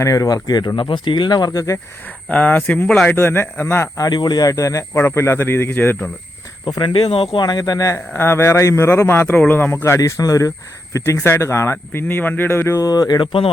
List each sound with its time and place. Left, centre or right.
0.0 s speech: left
0.8 s speech: left
2.3 s a man's voice: left
3.1 s a man's voice: left
4.1 s speech: left
4.9 s a man's voice: left
6.7 s speech: left
7.9 s a man's voice: left
10.0 s speech: left
12.8 s speech: left